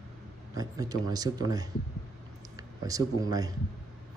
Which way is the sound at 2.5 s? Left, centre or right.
Centre.